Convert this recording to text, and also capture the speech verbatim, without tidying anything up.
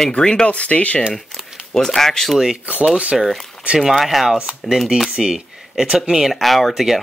And Greenbelt Station was actually closer to my house than D C. It took me an hour to get